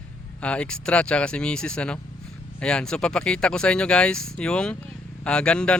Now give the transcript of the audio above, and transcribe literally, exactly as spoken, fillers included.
ah, extra tsaka si Missus ano. Ayan, so papakita ko sa inyo guys yung ah, ganda.